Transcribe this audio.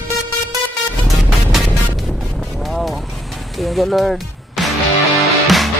Wow. Thank you, Lord.